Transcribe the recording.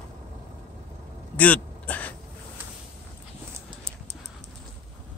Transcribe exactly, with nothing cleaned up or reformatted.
Good.